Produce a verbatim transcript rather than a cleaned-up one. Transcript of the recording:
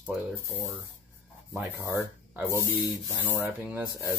Spoiler for my car. I will be vinyl wrapping this as